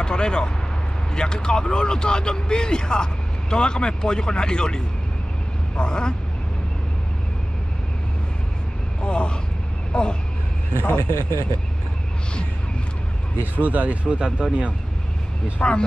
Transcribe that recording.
Torero. Diría que cabrón, no está dando envidia. Todo a comer pollo con alioli. ¿Eh? Oh, oh, oh. Disfruta, disfruta, Antonio. Disfruta.